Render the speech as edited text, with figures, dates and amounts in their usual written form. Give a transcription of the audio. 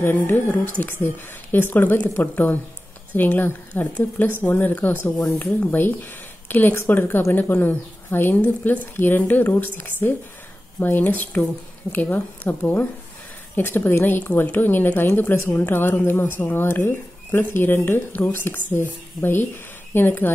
2 root 6 X கூட போய் இது போட்டோம். சரிங்களா? அடுத்து ப்ளஸ் 1 இருக்கா? ஸோ 1 பை கீழே எக்ஸ் கூட இருக்கா? அப்போ என்ன பண்ணும்? 5 plus 2 root 6 minus 2. ஓகேவா? அப்போது நெக்ஸ்ட்டு பார்த்தீங்கன்னா ஈக்குவல் டு இங்கே எனக்கு 5 ப்ளஸ் 1 6 வந்துருமா? So 6 plus 2 root 6 by எனக்கு.